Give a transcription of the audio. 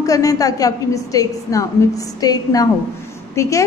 करना है ताकि आपकी मिस्टेक ना हो, ठीक है।